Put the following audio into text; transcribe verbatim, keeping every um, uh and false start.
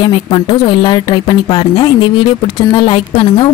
Make பண்ணிட்டோம். So எல்லோரும் try பண்ணி பாருங்கள். இந்த வீடியோ பிடிச்சிருந்தா லைக் பண்ணுங்கள்.